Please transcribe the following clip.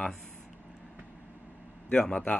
す。ではまた。